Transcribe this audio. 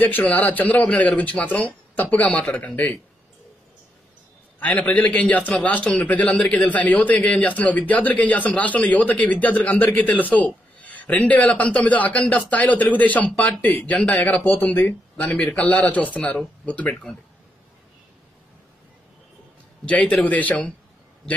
అధ్యక్షుడు నారా చంద్రబాబు నాయుడు గారి గురించి మాత్రం తప్పుగా మాట్లాడకండి. ఆయన ప్రజలకు ఏం చేస్తున్నారు రాష్ట్రంలో ప్రజలందరికీ తెలుసు. ఆయన యువతకి ఏం చేస్తున్నారు, విద్యార్థులకు ఏం చేస్తున్నారు రాష్ట్రంలో యువతకి విద్యార్థులకు అందరికీ తెలుసు. 2019 అఖండ స్థాయిలో తెలుగుదేశం పార్టీ జెండా ఎగరపోతుంది. దాన్ని మీరు కల్లారా చూస్తున్నారు, గుర్తుపెట్టుకోండి. జై తెలుగుదేశం.